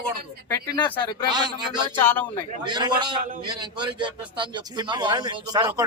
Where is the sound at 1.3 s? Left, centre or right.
Centre.